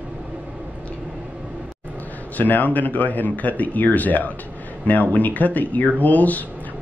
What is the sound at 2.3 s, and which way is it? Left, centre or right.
Speech, left.